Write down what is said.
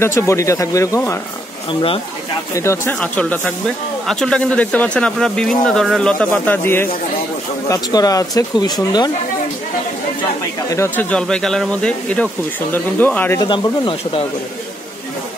এটা হচ্ছে বডিটা থাকবে এরকম, আর আমরা এটা হচ্ছে আঁচলটা থাকবে। আঁচলটা কিন্তু দেখতে পাচ্ছেন আপনারা বিভিন্ন ধরনের লতা পাতা দিয়ে কাজ করা আছে, খুবই সুন্দর। এটা হচ্ছে জলপাই কালারের মধ্যে, এটাও খুবই সুন্দর কিন্তু। আর এটা দাম পড়বে 900 টাকা করে।